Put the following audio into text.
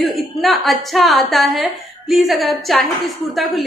इतना अच्छा आता है। प्लीज़ अगर आप चाहें तो इस कुर्ता को।